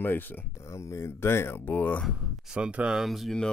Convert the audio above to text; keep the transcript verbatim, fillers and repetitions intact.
I mean, damn, boy. Sometimes, you know,